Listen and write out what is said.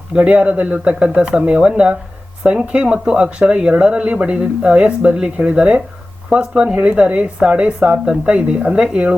ಗಡಿಯಾರದಲ್ಲಿರ್ತಕ್ಕಂಥ ಸಮಯವನ್ನು ಸಂಖ್ಯೆ ಮತ್ತು ಅಕ್ಷರ ಎರಡರಲ್ಲಿ ಬರೀಲಿಕ್ಕೆ ಹೇಳಿದ್ದಾರೆ. ಫಸ್ಟ್ ಒನ್ ಹೇಳಿದ್ದಾರೆ 7:30 ಅಂತ ಇದೆ, ಅಂದರೆ 7.